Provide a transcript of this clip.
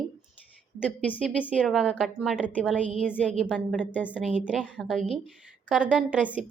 ಇದು ಬಿಸಿ ಬಿಸಿ ಇರುವಾಗ ಕಟ್ ಮಾಡಿರ್ತೀವಲ್ಲ, ಈಸಿಯಾಗಿ ಬಂದುಬಿಡುತ್ತೆ ಸ್ನೇಹಿತರೆ. ಹಾಗಾಗಿ ಕರ್ದಂಟು ರೆಸಿಪಿ.